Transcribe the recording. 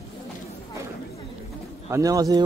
안녕하세요.